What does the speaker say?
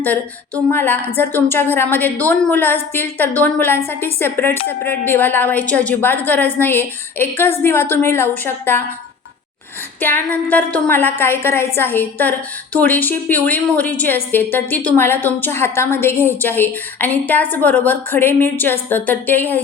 तर तुम्हाला जर तुमच्या घरामध्ये दोन मुलं असतील तर दोन मुलांसाठी सेपरेट सेपरेट दिवा लावायची अजिबात गरज नाही आहे, एकच दिवा तुम्ही लावू शकता. त्यानंतर तुम्हाला काय करायचं आहे तर थोडीशी पिवळी मोहरी जी असते तर ती तुम्हाला तुमच्या हातामध्ये घ्यायची आहे आणि त्याचबरोबर खडे मीठ जे असतं तर ते घ्यायचं.